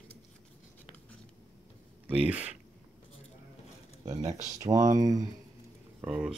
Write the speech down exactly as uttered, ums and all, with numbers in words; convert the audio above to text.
Leaf. The next one goes.